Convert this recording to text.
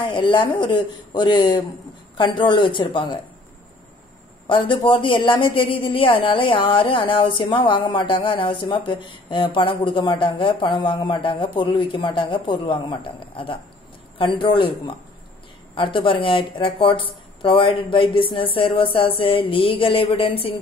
எல்லாமே ஒரு கண்ட்ரோல் வச்சிருப்பாங்க. வரது போகிறது எல்லாமே தெரியுது இல்லையா? அதனால யாரும் அனாவசியமாக வாங்க மாட்டாங்க, அனாவசியமாக பணம் கொடுக்க மாட்டாங்க, பணம் வாங்க மாட்டாங்க, பொருள் விற்க மாட்டாங்க, பொருள் வாங்க மாட்டாங்க. அதான் கண்ட்ரோல் இருக்குமா. அடுத்து பாருங்க, records provided by business serves as a legal evidence in.